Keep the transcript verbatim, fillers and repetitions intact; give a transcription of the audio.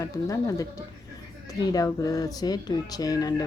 மட்டும்தான் அந்த த்ரீ டவுக்கு வச்சு two chain and.